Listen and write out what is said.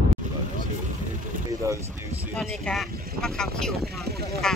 ตอนนี้ก็มาเข้าคิวพี่น้อง ถ้า